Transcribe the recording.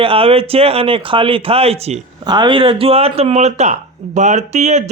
આવે છે અને ખાલી થાય છે. આવી રજૂઆત મળતા ભારતીય.